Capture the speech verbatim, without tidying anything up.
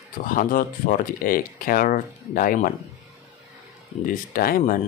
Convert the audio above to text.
two hundred forty-eight carat diamond. This diamond.